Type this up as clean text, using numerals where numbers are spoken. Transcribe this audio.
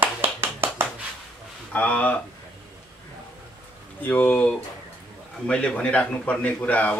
यो मैले भनिराख्नु पर्ने कुरा।